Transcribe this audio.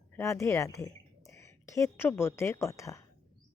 রাধে রাধে। ক্ষেত্রব্রতের কথা।